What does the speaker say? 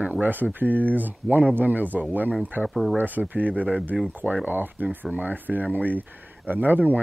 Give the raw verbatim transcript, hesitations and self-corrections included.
Recipes. One of them is a lemon pepper recipe that I do quite often for my family. Another one